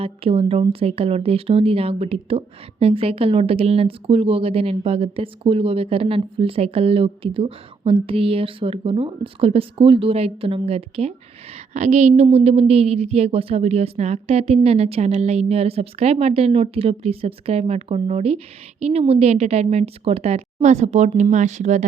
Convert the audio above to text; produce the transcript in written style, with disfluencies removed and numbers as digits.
ಅದಕ್ಕೆ ಒಂದು round cycle ಹೊಡೆದೆ. ಎಷ್ಟೊಂದು ದಿನ ಆಗಿಬಿಟ್ಟಿತ್ತು. ನಂಗೆ ಸೈಕಲ್ ನೋಡಿದಾಗೆಲ್ಲ ನಾನು ಸ್ಕೂಲ್ಗೆ ಹೋಗೋದೇ ನೆನಪಾಗುತ್ತೆ. ಸ್ಕೂಲ್ಗೆ ಹೋಗ್ಬೇಕಾದ್ರೆ ನಾನು ಫುಲ್ ಸೈಕಲಲ್ಲೇ ಹೋಗ್ತಿದ್ದು ಒಂದು 3 ಇಯರ್ಸ್ವರೆಗೂ. ಸ್ವಲ್ಪ ಸ್ಕೂಲ್ ದೂರ ಇತ್ತು ನಮ್ಗೆ ಅದಕ್ಕೆ. ಹಾಗೆ ಇನ್ನು ಮುಂದೆ ಮುಂದೆ ಈ ರೀತಿಯಾಗಿ ಹೊಸ ವೀಡಿಯೋಸ್ನ ಹಾಕ್ತಾ ಇರ್ತೀನಿ. ನನ್ನ ಚಾನಲ್ನ ಇನ್ನೂ ಯಾರು ಸಬ್ಸ್ಕ್ರೈಬ್ ಮಾಡದೆ ನೋಡ್ತಿರೋ, ಪ್ಲೀಸ್ ಸಬ್ಸ್ಕ್ರೈಬ್ ಮಾಡ್ಕೊಂಡು ನೋಡಿ. ಇನ್ನು ಮುಂದೆ ಎಂಟರ್ಟೈನ್ಮೆಂಟ್ಸ್ ಕೊಡ್ತಾ ಇರ್ತೀನಿ. ನಿಮ್ಮ ಸಪೋರ್ಟ್, ನಿಮ್ಮ ಆಶೀರ್ವಾದ.